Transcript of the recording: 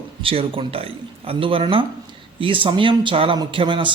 చేరుకుంటాయి. అందువలన ఈ సమయం చాలా ముఖ్యమైన.